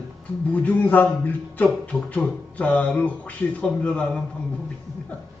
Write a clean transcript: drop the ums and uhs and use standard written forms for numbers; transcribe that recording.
무증상 밀접 접촉자를 혹시 선별하는 방법이 있냐?